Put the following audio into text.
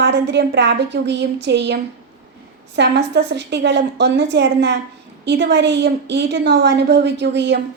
സ്വാതന്ത്ര്യം പ്രാപിക്കുകയും ചെയ്യും. സമസ്ത സൃഷ്ടികളും ഒന്നുചേർന്ന് ഇതുവരെയും ഈറ്റുനോവനുഭവിക്കുകയും.